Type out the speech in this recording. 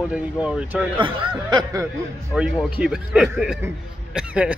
Then you gonna return it, or you gonna keep it?